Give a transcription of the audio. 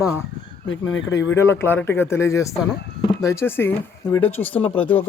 మీకు నేను ఇక్కడ ఈ వీడియోలో క్లారిటీగా తెలియజేస్తాను. దయచేసి వీడియో చూస్తున్న ప్రతి ఒక్కరు.